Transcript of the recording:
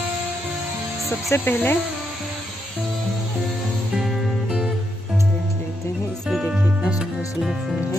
सबसे पहले देख लेते हैं, इसमें देखिए इतना सुंदर सुंदर फूल है।